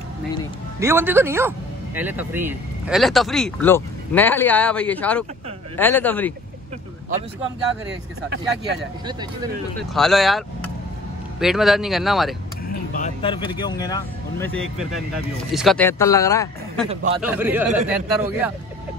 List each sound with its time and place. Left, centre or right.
0.7 s a man's voice: centre
9.9 s speech: centre
12.6 s speech: left; by 16.8 s centre
16.9 s a man's voice: centre
17.2 s speech: centre